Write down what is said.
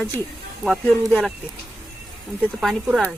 भाजी वाफेवर होऊ द्यावं लागते आणि त्याचं पाणी पुरा.